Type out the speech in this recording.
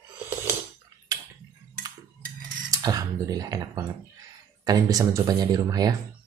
Alhamdulillah enak banget. Kalian bisa mencobanya di rumah ya.